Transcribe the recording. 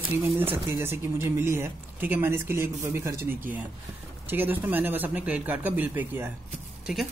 Free में मिल सकती है, जैसे कि मुझे मिली है, ठीक है। मैंने इसके लिए 1 रुपये भी खर्च नहीं किए हैं, ठीक है दोस्तों। मैंने बस अपने क्रेडिट कार्ड का बिल पे किया है, ठीक है।